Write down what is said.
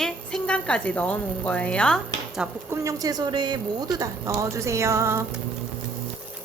생강까지 넣어 놓은 거예요. 자, 볶음용 채소를 모두 다 넣어주세요.